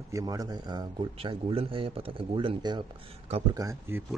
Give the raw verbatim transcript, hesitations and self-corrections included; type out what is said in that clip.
ये मॉडल है, गोल्ड, शायद गोल्डन है या पता नहीं गोल्डन या कॉपर का है। ये पूरा।